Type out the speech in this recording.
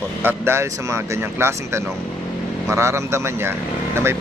At dahil sa mga ganyang klaseng tanong, mararamdaman niya na may